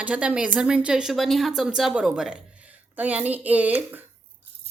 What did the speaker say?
माझ्या त्या मेजरमेंटच्या हिशोबाने हा चमचा बरोबर आहे. तर यांनी एक.